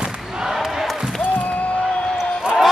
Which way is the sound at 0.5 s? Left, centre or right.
Centre.